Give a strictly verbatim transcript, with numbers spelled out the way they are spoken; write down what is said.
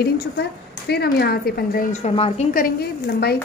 Inch ऊपर। फिर हम यहाँ से पंद्रह इंच पर मार्किंग करेंगे लंबाई।